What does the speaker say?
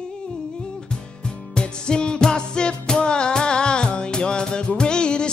It's impossible. You're the greatest.